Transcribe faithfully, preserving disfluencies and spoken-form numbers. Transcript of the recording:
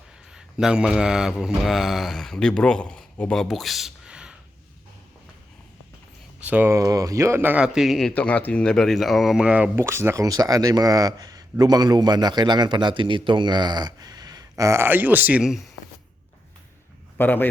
ng mga mga libro o mga books. So, 'yun ang ating ito ang ating library na o mga books na kung saan ay mga lumang-luma na kailangan pa natin itong ah, ah, ayusin para.